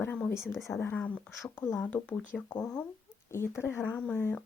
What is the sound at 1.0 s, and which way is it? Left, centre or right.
Speech, left.